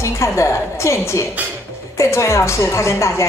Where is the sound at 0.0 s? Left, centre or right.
Left.